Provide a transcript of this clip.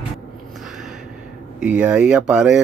Y ahí aparece.